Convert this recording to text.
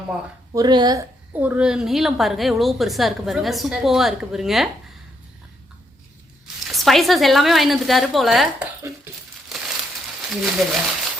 ஒரு ஒரு நீளம் பாருங்க, எவ்வளோ பெருசாக இருக்குது பாருங்க, சூப்பராக இருக்குது பாருங்க. ஸ்பைசஸ் எல்லாமே வாங்கிட்டு வந்துட்டாரு போல. இல்லையா?